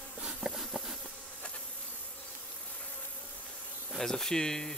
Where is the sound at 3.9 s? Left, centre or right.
Centre.